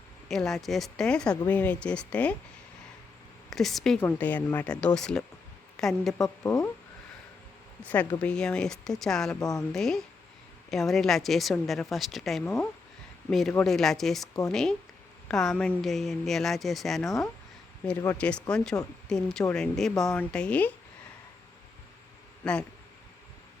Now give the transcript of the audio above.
ఇలా చేస్తే సగ్గుబియ్యం వేసి చేస్తే క్రిస్పీగా ఉంటాయి అన్నమాట దోశలు. కందిపప్పు సగ్గుబియ్యం వేస్తే చాలా బాగుంది. ఎవరు ఇలా చేసి ఉండరు ఫస్ట్ టైము. మీరు కూడా ఇలా చేసుకొని కామెంట్ చేయండి ఎలా చేశానో. మీరు కూడా చేసుకొని తిని చూడండి, బాగుంటాయి. నాకు.